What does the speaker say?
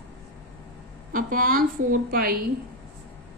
Upon 4 pi.